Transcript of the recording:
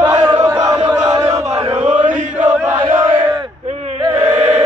Palo, palo, palo, palo, bonito, palo.